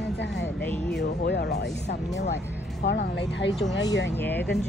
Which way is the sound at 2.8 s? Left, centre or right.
Left.